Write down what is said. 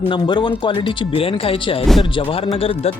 Number 1 क्वालिटीची बिर्याणी खायची आहे तर जवाहरनगर दत्त.